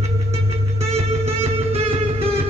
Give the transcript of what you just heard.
(no speech)